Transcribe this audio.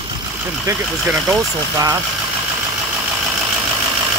Didn't think it was gonna go so fast.